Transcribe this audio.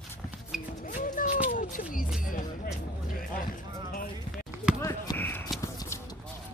No, too easy.